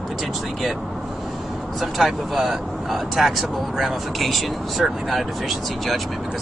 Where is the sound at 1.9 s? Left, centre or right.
Centre.